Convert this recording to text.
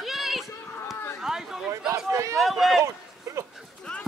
Eyes on his.